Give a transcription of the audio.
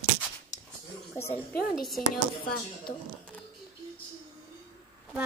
Questo è il primo disegno che ho fatto.